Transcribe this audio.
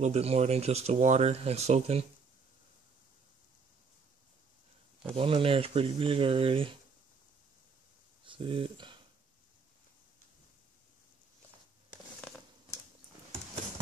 Little bit more than just the water and soaking. Like one in there is pretty big already. See it?